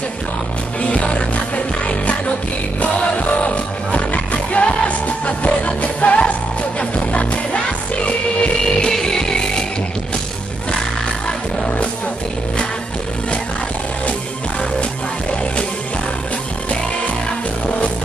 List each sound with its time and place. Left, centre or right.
0.8 s music: left
8.6 s music: centre